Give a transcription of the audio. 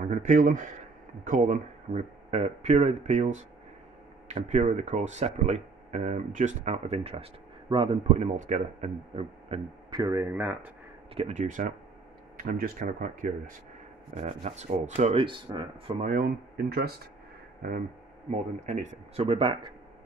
I'm going to peel them and core them. I'm going to puree the peels and puree the cores separately, just out of interest, rather than putting them all together and pureeing that to get the juice out. I'm just kind of quite curious. That's all. So it's for my own interest more than anything. So we're back.